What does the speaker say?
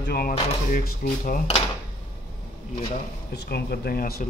जो हमारे पास एक स्क्रू था ये रहा, इसको हम करते हैं यहाँ से।